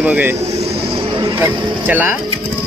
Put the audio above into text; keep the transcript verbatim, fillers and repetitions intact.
मग हे. चला.